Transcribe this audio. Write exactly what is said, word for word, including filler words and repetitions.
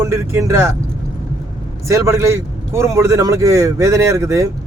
கொண்டிருக்கின்ற செயல்பாடுகளை கூறும் பொழுது நம்மளுக்கு வேதனையாக இருக்குது.